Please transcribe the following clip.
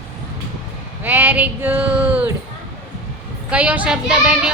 Very good. કયો શબ્દ બન્યો?